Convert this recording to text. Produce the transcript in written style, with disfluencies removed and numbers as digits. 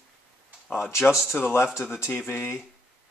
Just to the left of the TV.